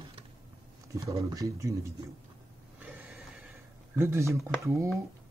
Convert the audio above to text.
qui fera l'objet d'une vidéo. Le deuxième couteau,